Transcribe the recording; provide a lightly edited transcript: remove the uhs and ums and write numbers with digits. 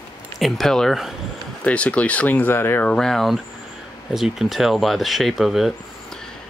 Impeller basically slings that air around, as you can tell by the shape of it.